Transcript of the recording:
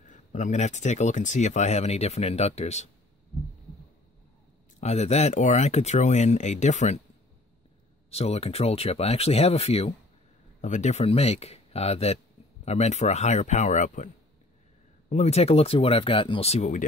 But I'm going to have to take a look and see if I have any different inductors. Either that, or I could throw in a different solar control chip. I actually have a few of a different make that are meant for a higher power output. Well, let me take a look through what I've got and we'll see what we do.